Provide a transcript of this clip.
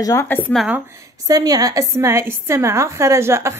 أسمع، سمع، أسمع، استمع، خرج.